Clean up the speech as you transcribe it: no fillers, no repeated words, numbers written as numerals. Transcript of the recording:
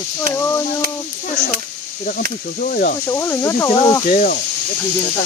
Ôi ôi, nó sổ. Cái đó không sổ rồi à. Sổ là nhớ thầu.